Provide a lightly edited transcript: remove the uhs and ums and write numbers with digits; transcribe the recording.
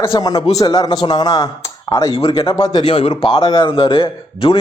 Direction பண்ண புதுசு எல்லாரும் என்ன சொன்னாங்கன்னா, அட இவருக்கு என்னப்பா தெரியும், இவர் பாடகராக இருந்தார், ஜூனியர்.